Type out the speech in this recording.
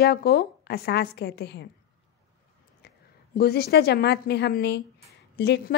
को असास कहते हैं। गुज़िश्ता जमात में हमने लिटमस।